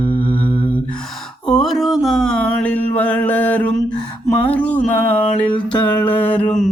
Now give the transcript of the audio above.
ഒരു നാളിൽ വളരും മറുനാളിൽ തളരും.